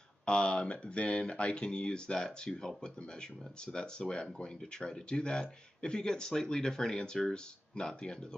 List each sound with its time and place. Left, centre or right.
0.2 s speech: left